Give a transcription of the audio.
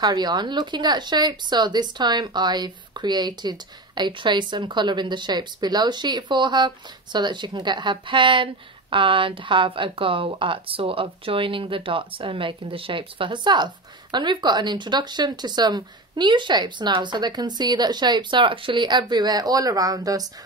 Carry on looking at shapes. So this time I've created a trace and colour in the shapes below sheet for her so that she can get her pen and have a go at sort of joining the dots and making the shapes for herself. And we've got an introduction to some new shapes now, so they can see that shapes are actually everywhere, all around us.